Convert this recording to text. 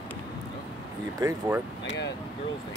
You paid for it. I got girls.